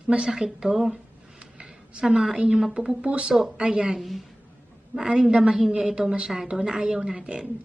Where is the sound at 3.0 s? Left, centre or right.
Right.